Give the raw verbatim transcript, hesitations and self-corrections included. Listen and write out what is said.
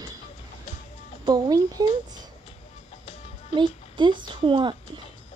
Bowling pins? Make this one.